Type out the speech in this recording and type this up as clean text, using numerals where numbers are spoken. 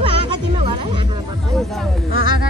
आँखा तिम्रो घर है, आँखामा पर्छ। आँखा।